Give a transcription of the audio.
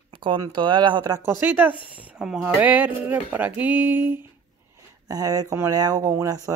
Con todas las otras cositas. Vamos a ver por aquí. Déjame ver cómo le hago con una sola.